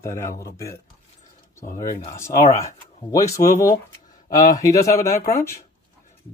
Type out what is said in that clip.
That out a little bit. So very nice. All right, waist swivel. He does have a ab crunch.